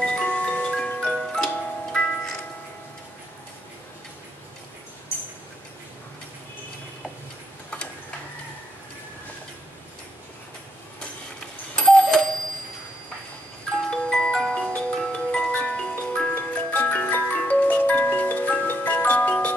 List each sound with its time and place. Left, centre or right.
0.0 s chime: centre
1.0 s music: centre
11.8 s alarm clock: centre
13.8 s music: centre
16.3 s music: left